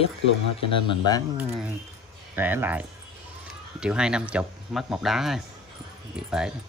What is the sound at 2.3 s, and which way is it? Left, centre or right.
Speech, centre.